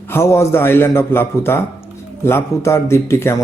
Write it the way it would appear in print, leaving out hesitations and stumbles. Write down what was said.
How was the island of Laputa? লাপুতার দ্বীপটি কেমন?